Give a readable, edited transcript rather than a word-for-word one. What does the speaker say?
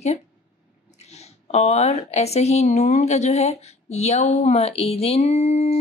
है। और ऐसे ही नून का जो है यौमइज़िन।